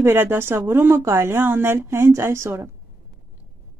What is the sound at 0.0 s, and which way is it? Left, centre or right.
Speech, right.